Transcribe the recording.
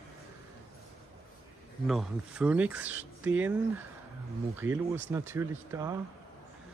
Noch ein Phönix stehen. Morelo ist natürlich da.